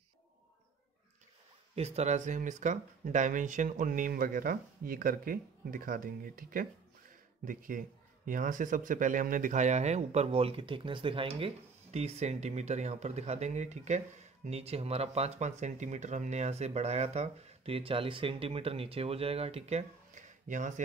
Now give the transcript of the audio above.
इस तरह से हम इसका डायमेंशन और नेम वगैरह ये करके दिखा देंगे, ठीक है। देखिए यहाँ से सबसे पहले हमने दिखाया है, ऊपर वॉल की थिकनेस दिखाएंगे 30 सेंटीमीटर यहाँ पर दिखा देंगे, ठीक है। नीचे हमारा 5-5 सेंटीमीटर हमने यहाँ से बढ़ाया था तो ये 40 सेंटीमीटर नीचे हो जाएगा, ठीक है। यहाँ से।